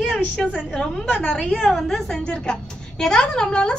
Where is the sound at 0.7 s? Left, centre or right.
Centre.